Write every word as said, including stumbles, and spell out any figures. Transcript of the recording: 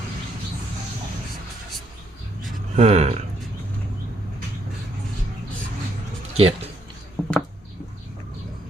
ห้า เจ็ด